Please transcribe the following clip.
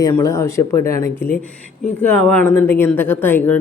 നമ്മൾ ആവശ്യപ്പെടുകയാണെങ്കിൽ നിങ്ങൾക്ക് ആവുകയാണെന്നുണ്ടെങ്കിൽ എന്തൊക്കെ തൈകൾ.